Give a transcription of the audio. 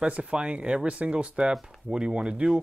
Specifying every single step, what do you want to do.